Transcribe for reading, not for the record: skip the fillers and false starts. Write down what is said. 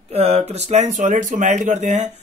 Crystalline solids को melt करते हैं।